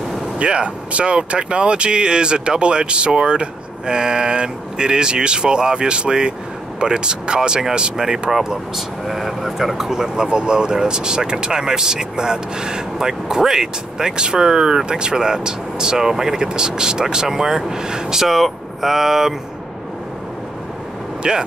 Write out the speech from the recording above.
Yeah, so technology is a double-edged sword, and it is useful, obviously, but it's causing us many problems. And I've got a coolant level low there. That's the second time I've seen that. Like, great, thanks for that. So am I gonna get this stuck somewhere? So, yeah.